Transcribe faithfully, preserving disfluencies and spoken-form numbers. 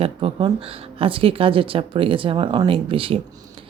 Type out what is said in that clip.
কাটবো এখন। আজকে কাজের চাপ পড়ে গেছে আমার অনেক বেশি।